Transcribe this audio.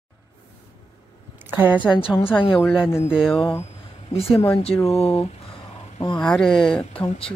가야산 정상에 올랐는데요. 미세먼지로 아래 경치가.